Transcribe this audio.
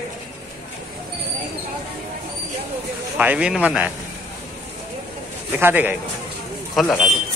5 in 1 है, दिखा देगा एक, खोल लगा।